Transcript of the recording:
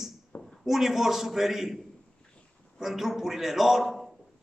Unii vor suferi în trupurile lor.